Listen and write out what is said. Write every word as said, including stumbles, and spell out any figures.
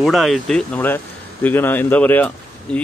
ചൂടായിട്ട് നമ്മുടെ ഇതിങ്ങനെ എന്താ പറയുക, ഈ.